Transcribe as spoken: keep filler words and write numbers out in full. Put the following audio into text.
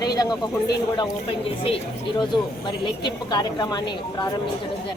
అదేవిధంగా ఒక హుండీని కూడా ఓపెన్ చేసి ఈరోజు మరి లెక్కింపు కార్యక్రమాన్ని ప్రారంభించడం జరిగింది.